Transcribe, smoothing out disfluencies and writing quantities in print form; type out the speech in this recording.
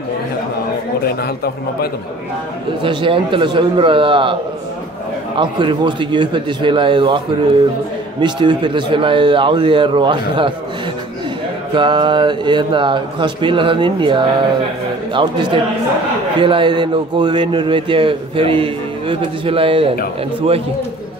Og reyna að halda áfram að bæta mig. Þessi endalausa umræða, af hverju fórstu ekki í uppeldisfélagið og af hverju missti uppeldisfélagið af þér og annað. Hvað spilar þarna inn í að Árni Steinn, félagið þinn og góður vinur, veit ég, fer í uppeldisfélagið en þú ekki?